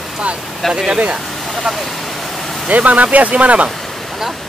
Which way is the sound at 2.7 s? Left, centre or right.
Right.